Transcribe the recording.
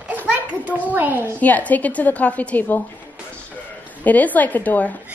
It's like a door. Yeah, take it to the coffee table. It is like a door.